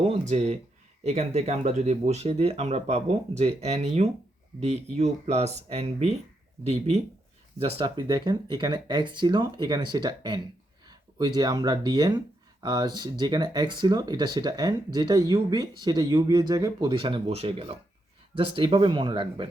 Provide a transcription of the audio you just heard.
যে এখান থেকে আমরা যদি বসিয়ে দিই, আমরা পাবো যে NU du plus NB dv। Just আপনি দেখেন, এখানে এক্স ছিল, এখানে সেটা এন। ওই যে আমরা ডিএন, যেখানে এক্স ছিল এটা সেটা এন, যেটা ইউবি সেটা ইউবি এর জায়গায় পজিশনে বসে গেল। জাস্ট এইভাবে মনে রাখবেন।